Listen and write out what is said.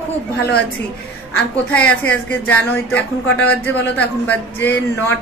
খুব ভালো আছি। আর কোথায় আছি আজকে জানোই তো। এখন কটা বাজছে বলো তো? এখন বাজছে 9।